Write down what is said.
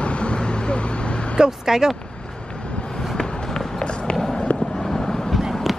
Go, Sky, go.